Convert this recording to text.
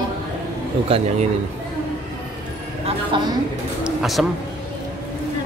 Bukan yang ini nih. Asem. Asem.